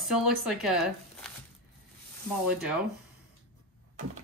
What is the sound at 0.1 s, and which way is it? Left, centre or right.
Speech, centre.